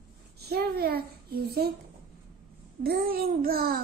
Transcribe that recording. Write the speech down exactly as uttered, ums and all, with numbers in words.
Here we are using building blocks.